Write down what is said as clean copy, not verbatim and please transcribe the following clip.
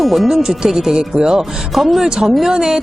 원룸 주택이 되겠고요. 건물 전면에